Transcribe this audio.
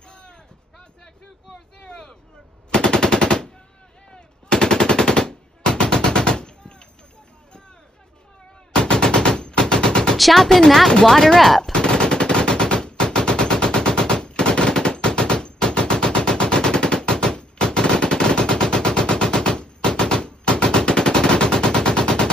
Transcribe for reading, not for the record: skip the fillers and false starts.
Chopping that water up.